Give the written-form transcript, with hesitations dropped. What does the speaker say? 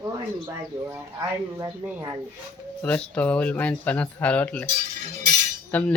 કોની બાજુ આની બાજુ નહીં હાલે. રસ્તો ઓલ માઇન પર નથી સારો એટલે તમને.